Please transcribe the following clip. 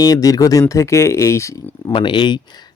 দীর্ঘদিন থেকে এই।